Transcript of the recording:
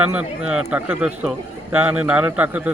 टाकत असतो त्या आणि नारळ टाकत.